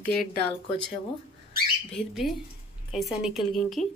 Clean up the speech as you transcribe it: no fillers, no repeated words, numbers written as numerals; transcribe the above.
Gate डाल को छे वो, फिर भी कैसा निकल गई कि।